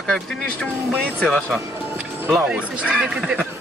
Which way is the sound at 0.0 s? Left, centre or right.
Centre.